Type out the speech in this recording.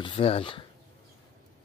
بالفعل.